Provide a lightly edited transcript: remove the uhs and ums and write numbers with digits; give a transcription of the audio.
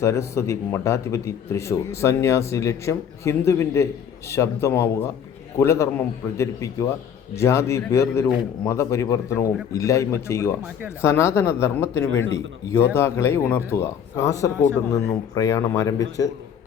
സരസ്വതി മഠാധിപതി, തൃശൂർ. സന്യാസി ലക്ഷ്യം: ഹിന്ദുവിന്റെ ശബ്ദമാവുക, കുലധർമ്മം പ്രചരിപ്പിക്കുക, ജാതി വേർതിരിവും മതപരിവർത്തനവും ഇല്ലായ്മ ചെയ്യുക, സനാതന ധർമ്മത്തിനു വേണ്ടി യോദ്ധാക്കളെ ഉണർത്തുക. കാസർഗോഡ് നിന്നും പ്രയാണം ആരംഭിച്ച്.